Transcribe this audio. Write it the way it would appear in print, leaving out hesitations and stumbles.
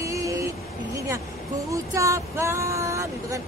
Intinya ku ucapkan gitu kan.